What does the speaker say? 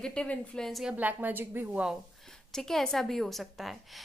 Negative influence या black magic भी हुआ हो, ठीक है, ऐसा भी हो सकता है।